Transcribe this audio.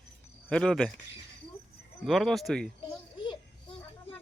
अरे दादा, जोरात वाजतोय की.